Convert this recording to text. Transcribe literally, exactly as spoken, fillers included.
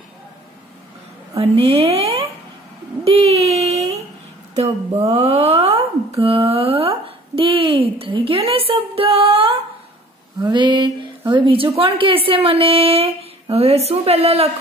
અને ડી. તો બ ગ ડી થઈ ગયો ને શબ્દ. હવે હવે બીજું કોણ કહેશે મને? હવે શું પહેલા લખ?